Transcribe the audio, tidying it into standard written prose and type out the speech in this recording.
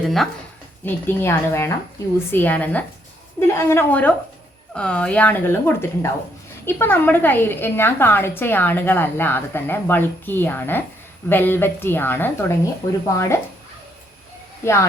വരുന്ന നിറ്റിംഗ് യാണ് വേണം യൂസ് ചെയ്യാനെന്ന് ഇതിൽ അങ്ങനെ ഓരോ യാണുകളിലും കൊടുത്തിട്ടുണ്ടാവും. ഇപ്പം നമ്മുടെ കയ്യിൽ ഞാൻ കാണിച്ച യാണുകളല്ലാതെ തന്നെ ബൾക്കി ആണ്, വെൽവെറ്റി ആണ് തുടങ്ങി ഒരുപാട്.